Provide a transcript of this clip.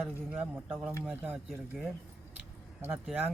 இருக்குங்க. முட்டை குழம்பு மாதிரி தான் வச்சுருக்கு. ஆனால் தேங்காய்.